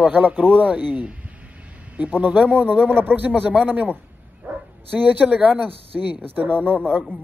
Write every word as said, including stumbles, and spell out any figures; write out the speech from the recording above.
Bajar la cruda y, y pues nos vemos, nos vemos la próxima semana, mi amor. Sí, échale ganas, sí, este, no, no, no.